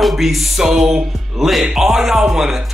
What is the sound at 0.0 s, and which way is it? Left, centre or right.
Speech, centre.